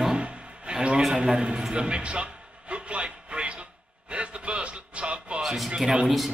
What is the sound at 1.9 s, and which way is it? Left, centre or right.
Speech, right.